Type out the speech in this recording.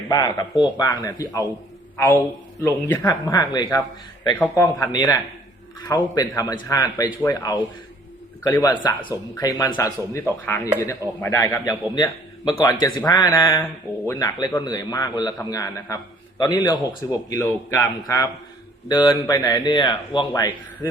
บ้างสะโพกบ้างเนี่ยที่เอาลงยากมากเลยครับ แต่ข้าวกล้องพันธุ์นี้นะเขาเป็นธรรมชาติไปช่วยเอา ก็เรียกว่าสะสมไขมันสะสมที่ตกค้างเยอะๆเนี่ยออกมาได้ครับ อย่างผมเนี่ยเมื่อก่อน 75 นะโอ้โหหนักเลยก็เหนื่อยมากเวลาทำงานนะครับ ตอนนี้เหลือ 66 กิโลกรัมครับ เดินไปไหนเนี่ยว่องไวขึ้น